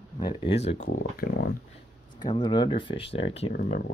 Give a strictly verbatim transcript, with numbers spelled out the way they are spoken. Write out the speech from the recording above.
That is a cool looking one. It's got a little underfish there. I can't remember.